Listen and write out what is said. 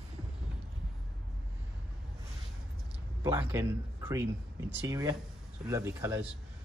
Black and cream interior, so lovely colours.